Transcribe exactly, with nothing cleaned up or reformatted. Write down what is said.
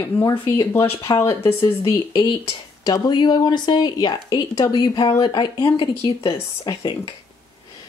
Morphe blush palette. This is the eight W, I wanna say. Yeah, eight W palette. I am gonna keep this, I think.